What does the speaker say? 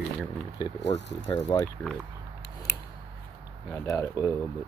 Here, and see if it works with a pair of vice grips. I doubt it will, but.